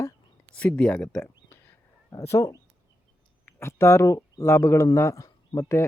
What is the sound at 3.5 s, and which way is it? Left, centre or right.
Speech, left.